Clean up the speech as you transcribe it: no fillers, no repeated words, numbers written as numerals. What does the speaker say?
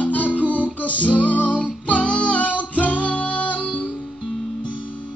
Aku kesempatan.